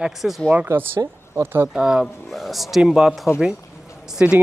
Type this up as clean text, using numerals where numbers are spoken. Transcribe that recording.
Access work আছে, অর্থাৎ steam bath হবে, সিটিং।